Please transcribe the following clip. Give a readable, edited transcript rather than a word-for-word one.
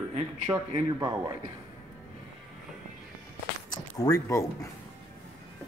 Your anchor chuck and your bow light. Great boat.